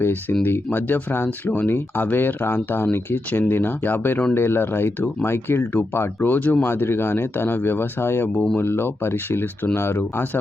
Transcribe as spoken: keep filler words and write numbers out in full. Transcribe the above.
వేసింది. మధ్య ఫ్రాన్స్లోని అవేర్ ప్రాంతానికి చెందిన యాభై రెండేళ్ల రైతు మైఖేల్ డుపాట్ రోజూ మాదిరిగానే తన వ్యవసాయ భూముల్లో పరిశీలిస్తున్నారు. ఆ.